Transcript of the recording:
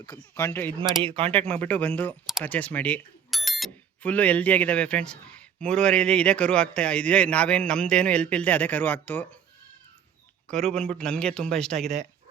ಇದು ಮಾಡಿ, ಕಾಂಟ್ಯಾಕ್ಟ್ ಮಾಡಿಬಿಟ್ಟು ಬಂದು ಪರ್ಚೇಸ್ ಮಾಡಿ. Full ಹೆಲ್ದಿಯಾಗಿದ್ದಾವೆ friends. 3.5ರಲ್ಲಿ ಇದೇ ಕರು ಆಗ್ತಾ ಇದೆ. ನಾವೇನು ನಮ್ಮದೇನು ಹೆಲ್ಪ್ ಇಲ್ಲದೆ ಅದೇ ಕರು ಆಗ್ತು. ಕರು ಬಂದ್ಬಿಟ್ಟು ನಮಗೆ ತುಂಬ ಇಷ್ಟ ಆಗಿದೆ.